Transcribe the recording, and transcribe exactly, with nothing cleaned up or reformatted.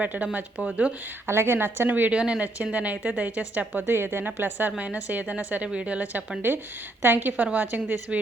పెట్టడం మర్చిపోవద్దు. అలాగే నచ్చని వీడియోని నచ్చిందని అయితే దయచేసి చెప్పొద్దు. ఏదైనా plus are minus ఏదైనా సరే వీడియోలో చెప్పండి. Thank you for watching this video.